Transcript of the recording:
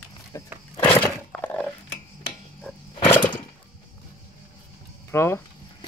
Aspetta. Prova.